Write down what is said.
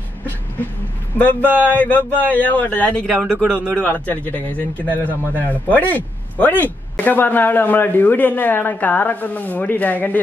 Bye bye. ഞാൻ പോട്ടെ, ഞാൻ ഈ ഗ്രൗണ്ടിൽ കൂടെ ഒന്നുകൂടി വളച്ചളിക്കട്ടെ ഗൈസ്, എനിക്ക് നല്ല സമാധാനമാണ്. പോടി പോടി ഒക്കെ പറഞ്ഞ ആള് നമ്മളെ ഡ്യൂട്ടി തന്നെ വേണം. കാറൊക്കെ ഒന്ന് മൂടിയിടാ.